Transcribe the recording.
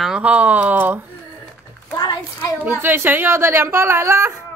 然后你最想要的两包来啦。